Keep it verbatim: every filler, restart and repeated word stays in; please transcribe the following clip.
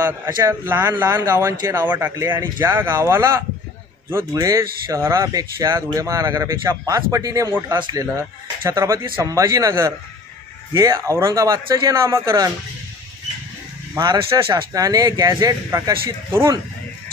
अशा लहान लहान गावांचे नावं टाकले आणि ज्या गावाला जो धुळे शहरापेक्षा, धुळे महानगरापेक्षा पाच पटीने मोठं असलेलं छत्रपती संभाजीनगर हे औरंगाबादचं जे नामकरण महाराष्ट्र शासनाने गॅझेट प्रकाशित करून.